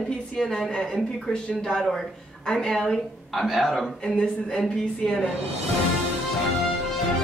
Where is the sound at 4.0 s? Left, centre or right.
Centre.